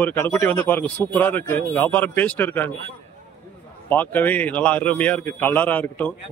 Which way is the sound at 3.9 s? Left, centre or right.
Centre.